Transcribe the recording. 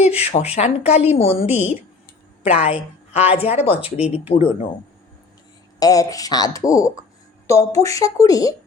শ্মশানকালী মন্দির প্রায় 1000 বছরের পুরনো। এক সাধক তপস্যা করে।